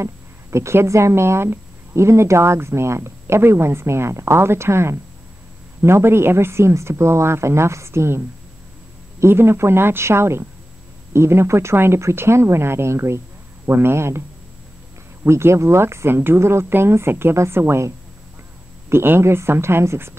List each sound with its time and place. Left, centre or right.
0.0 s speech: right
9.2 s speech: right
15.2 s speech: right